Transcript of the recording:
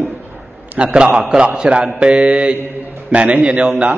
អាក្រក់អាក្រក់ច្រើនពេក មែនទេញាតិញោមណា?